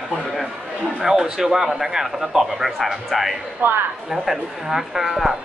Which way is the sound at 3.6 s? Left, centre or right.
Right.